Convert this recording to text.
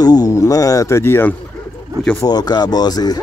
Na hát egy ilyen kutya falkába azért.